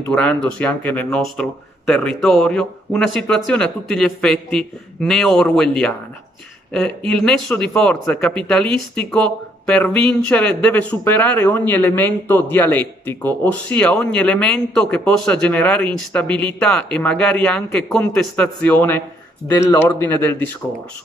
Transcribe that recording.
Avventurandosi anche nel nostro territorio, una situazione a tutti gli effetti neo-orwelliana. Il nesso di forza capitalistico per vincere deve superare ogni elemento dialettico, ossia ogni elemento che possa generare instabilità e magari anche contestazione dell'ordine del discorso.